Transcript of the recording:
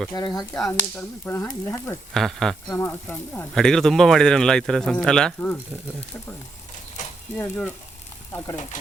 ಕೆರೆಗೆ ಹಾಕಿ ಆ ನೀರು ತಗೊಂಡು ಪುನಃ ಇಲ್ಲಿ ಹಾಕಬೇಕು. ಹಾಂ ಹಾಂ ಕ್ರಮ ತಂದು ಹಾಕಿ. ಅಡಿಗರು ತುಂಬ ಮಾಡಿದ್ರಲ್ಲ ಈ ಥರ ಅಲ್ಲ? ಹಾಂ, ನೀರು ಜೋರು ಆ ಕಡೆ.